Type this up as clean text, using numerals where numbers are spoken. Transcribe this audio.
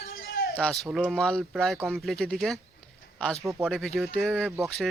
তা 16-র মাল প্রায় কমপ্লিটের দিকে, আসবো পরে ভিডিওতে বক্সের।